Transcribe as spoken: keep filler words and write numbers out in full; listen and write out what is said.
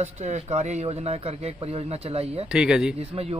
कार्य योजना करके एक परियोजना चलाई है। ठीक है जी। जिसमें।